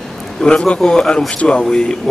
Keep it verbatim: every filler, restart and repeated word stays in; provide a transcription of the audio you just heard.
Uravuga ko ari umushuti wawe.